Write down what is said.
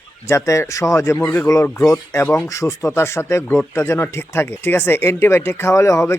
যাতে সহজে মুরগিগুলোর গ্রোথ এবং সুস্থতার সাথে গ্রোথটা যেন ঠিক থাকে, ঠিক আছে। অ্যান্টিবায়োটিক খাওয়ালে হবে।